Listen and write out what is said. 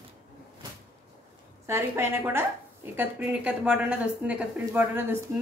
శారీ పైన కూడా ikat print, ikat border అనేది వస్తుంది, ఇక్కత్ ప్రింట్ బార్డర్ అనేది వస్తుంది.